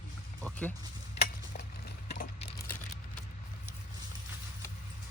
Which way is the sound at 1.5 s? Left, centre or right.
Left.